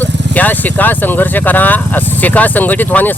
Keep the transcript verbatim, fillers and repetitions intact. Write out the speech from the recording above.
त्या शिका संघर्ष करा, शिका संघटित व्हाने.